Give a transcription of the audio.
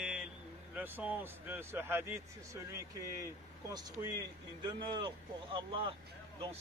Et le sens de ce hadith, c'est celui qui construit une demeure pour Allah dans